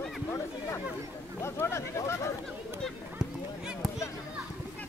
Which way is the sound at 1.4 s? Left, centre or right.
Left.